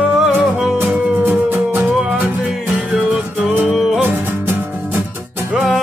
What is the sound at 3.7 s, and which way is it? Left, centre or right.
Music, centre.